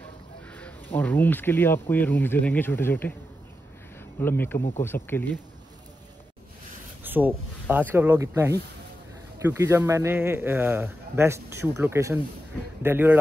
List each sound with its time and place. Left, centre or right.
0.5 s speech: centre
4.2 s speech: centre
4.6 s speech: left
4.8 s speech: centre
7.0 s speech: centre